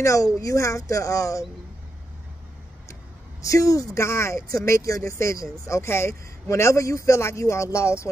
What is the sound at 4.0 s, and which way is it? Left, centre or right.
A man's voice, left.